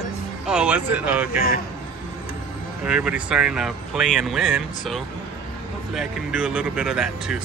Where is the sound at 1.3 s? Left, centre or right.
Left.